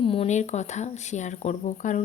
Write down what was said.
মনের কথা শেয়ার করব, কারণ।